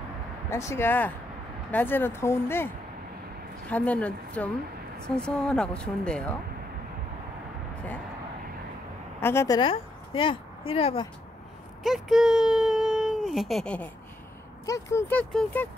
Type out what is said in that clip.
날씨가 낮에는 더운데 밤에는 좀 선선하고 좋은데요. 자, 아가들아, 야, 이리 와봐. 까꿍. 까꿍 까꿍 까꿍.